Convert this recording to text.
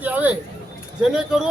यावे, जेणेकरून.